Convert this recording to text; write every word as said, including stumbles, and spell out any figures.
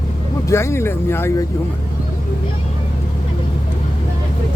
ဟိုဗျိုင်းနေလည်းအများကြီးပဲကြည့်ဟိုမှာ။